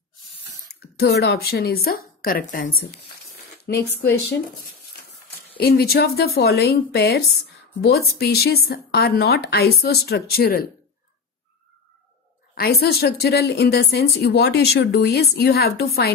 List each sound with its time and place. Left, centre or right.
0.7 s a woman's voice: left
5.6 s a woman's voice: left
12.5 s a woman's voice: left